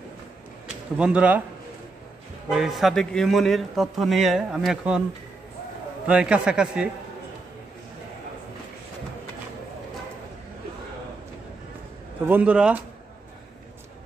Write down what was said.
তো বন্ধুরা, ওই সাদিক ইমনির তথ্য নিয়ে আমি এখন প্রায় কাছাকাছি। তো বন্ধুরা,